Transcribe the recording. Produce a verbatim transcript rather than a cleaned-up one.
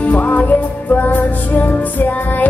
Forget what you die.